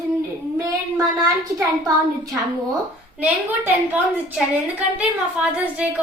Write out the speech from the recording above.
మేము మా నాన్నకి 10 పౌండ్ ఇచ్చాము. నేను కూడా 10 పౌండ్స్ ఇచ్చాను, ఎందుకంటే మా ఫాదర్స్ డే.